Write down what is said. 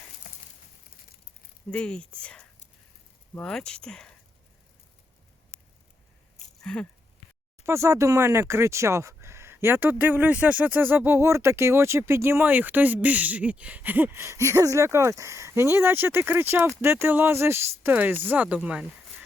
Дивіться. Бачите? Позаду мене кричав. Я тут дивлюся, що це за бугор такий, очі піднімаю, і хтось біжить. Я злякалась. Мені наче ти кричав, де ти лазиш, стой, ззаду мене.